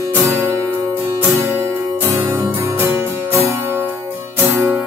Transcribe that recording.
(no speech)